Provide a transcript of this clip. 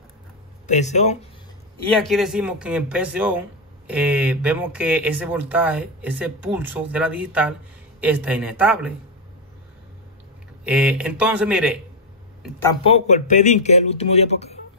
PSO. Y aquí decimos que en el PSO vemos que ese voltaje, ese pulso de la digital está inestable. Entonces, mire, tampoco el PDIN, que es el último día por acá.